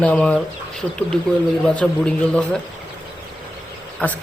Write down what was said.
আমার 70টি কোয়েল পাখির বাচ্চা বোর্ডিং চলতেছে। আজকে।